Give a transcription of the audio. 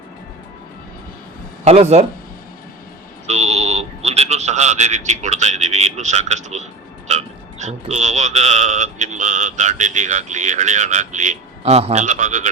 Hello sir. So ಮುಂದೆನೂ ಸಹ ಅದೇ ರೀತಿ ಕೊಡ್ತಾ ಇದೀವಿ, ಇನ್ನೂ ಸಾಕಷ್ಟು ಬರ್ತವೆ. ಸೊ ಅವಾಗ ನಿಮ್ಮ ದಾಂಡೇಲಿಗಾಗ್ಲಿ, ಹಳಿಯಾಳಾಗ್ಲಿ, ಎಲ್ಲ ಭಾಗಗಳಿಗೆ.